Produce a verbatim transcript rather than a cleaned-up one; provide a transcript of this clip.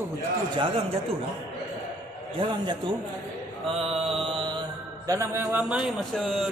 Itu jarang jatuh lah. Jarang jatuh. Uh, dalam ramai masa.